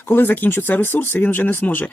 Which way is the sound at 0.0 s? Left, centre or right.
Left.